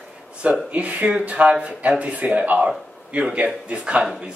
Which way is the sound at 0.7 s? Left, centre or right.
Right.